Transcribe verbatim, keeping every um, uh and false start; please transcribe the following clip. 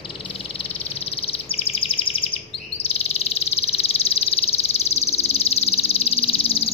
(no speech)